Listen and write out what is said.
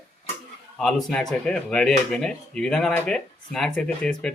ఆలు స్నాక్స్ అయితే రెడీ అయిపోయినాయి. ఈ విధంగానైతే స్నాక్స్ అయితే చేసి.